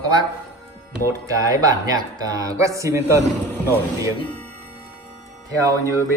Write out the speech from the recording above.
Các bác, một cái bản nhạc West Symington nổi tiếng theo như bên.